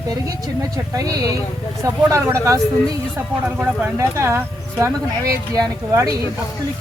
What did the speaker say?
పెరిగి చిన్న చెట్టు అయ్యి సపోటాలు కూడా కాస్తుంది. ఈ సపోటాలు కూడా పండాక స్వామికి నైవేద్యానికి వాడి భక్తులకి.